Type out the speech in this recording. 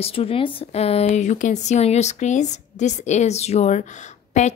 Students, you can see on your screens, this is your